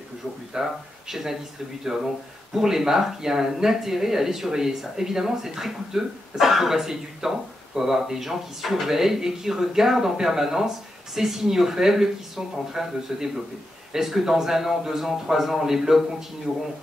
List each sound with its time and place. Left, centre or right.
0.5 s speech: centre
2.5 s speech: centre
16.5 s speech: centre